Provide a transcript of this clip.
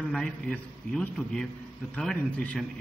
Knife is used to give the third incision.